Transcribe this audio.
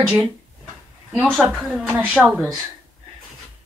And you're also pulling on their shoulders.